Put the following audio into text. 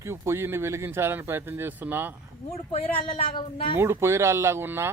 పొయ్యిని వెలిగించాలని ప్రయత్నం చేస్తున్నా. మూడు పొయ్యిరాళ్ళలాగా ఉన్న. మూడు పొయ్యిరాళ్ళలాగా ఉన్న.